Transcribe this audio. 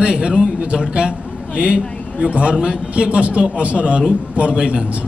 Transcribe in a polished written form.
हेरौँ यो झट्काले यो घरमा के कस्तो असरहरू पर्दै जान्छ।